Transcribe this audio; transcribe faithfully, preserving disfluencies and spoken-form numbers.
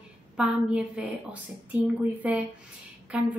pamjeve ose tingujve, kanë.